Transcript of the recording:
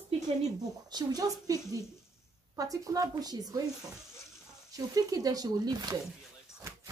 Pick any book. She will just pick the particular book she's going for. She will pick it, then she will leave them.